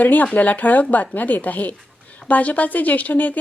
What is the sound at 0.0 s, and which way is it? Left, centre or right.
Speech, left.